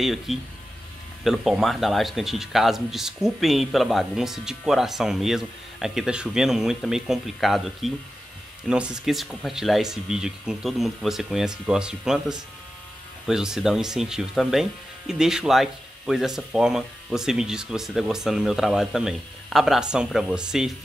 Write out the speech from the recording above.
Aqui pelo pomar da Laje do Cantinho de Casa. Me desculpem aí pela bagunça, de coração mesmo. Aqui tá chovendo muito, tá meio complicado aqui. E não se esqueça de compartilhar esse vídeo aqui com todo mundo que você conhece que gosta de plantas, pois você dá um incentivo também. E deixa o like, pois dessa forma você me diz que você tá gostando do meu trabalho também. Abração pra você.